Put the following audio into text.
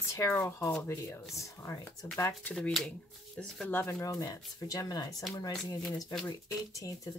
Tarot haul videos. All right, so back to the reading. This is for love and romance for Gemini, Sun, Moon, Rising, and Venus, February 18th to the